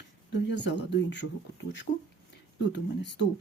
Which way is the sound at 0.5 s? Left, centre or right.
Left.